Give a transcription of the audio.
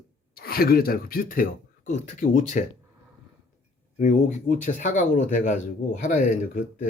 잘 그렸잖아요. 그 비슷해요. 그 특히 오채. 오채 사각으로 돼가지고 하나의 이제 그때.